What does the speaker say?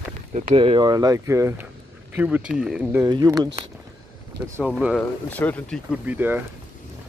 That they are like puberty in the humans, that some uncertainty could be there.